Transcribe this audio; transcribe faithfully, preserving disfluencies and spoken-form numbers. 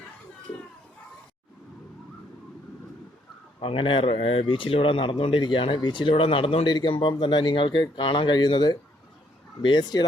അങ്ങനെ ബീച്ചിലൂടെ നടന്നുകൊണ്ടിരിക്കുകയാണ്. ബീച്ചിലൂടെ നടന്നുകൊണ്ടിരിക്കുമ്പം തന്നെ നിങ്ങൾക്ക് കാണാൻ കഴിയുന്നത് വേസ്റ്റ്.